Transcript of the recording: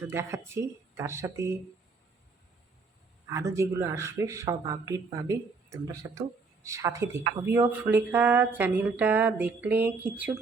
তো দেখাচ্ছি, তার সাথে আরও যেগুলো আসবে সব আপডেট পাবে তোমরা সাথে থেকে। হবি অফ সুলেখা চ্যানেলটা দেখলে কিছু।